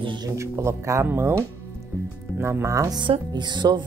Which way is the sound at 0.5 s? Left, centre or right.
Right.